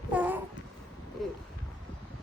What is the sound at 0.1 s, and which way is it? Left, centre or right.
Babbling, centre.